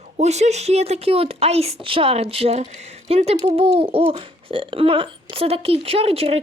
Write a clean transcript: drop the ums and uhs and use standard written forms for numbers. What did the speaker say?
Ось ще є такий от Ice Charger. Він, типу, був це такий чарджер,